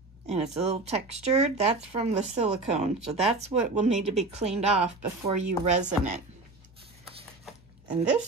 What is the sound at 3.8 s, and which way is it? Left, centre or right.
Speech, centre.